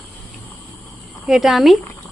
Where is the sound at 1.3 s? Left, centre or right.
Centre.